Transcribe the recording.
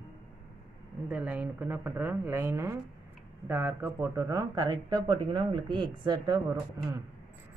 இந்த லைனுக்கு என்ன பண்ணுறோம்? லைனை டார்க்காக போட்டுடுறோம். கரெக்டாக போட்டிங்கன்னா உங்களுக்கு எக்ஸாக்டாக வரும்.